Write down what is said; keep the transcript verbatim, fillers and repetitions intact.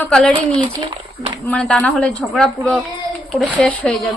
কালারই নিয়েছি, মানে তা না হলে ঝগড়া পুরো পুরো শেষ হয়ে যাবে।